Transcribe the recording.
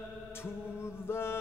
To the